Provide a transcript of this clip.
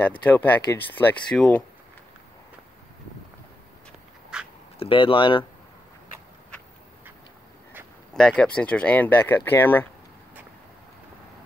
Have the tow package, flex fuel, the bed liner, backup sensors and backup camera.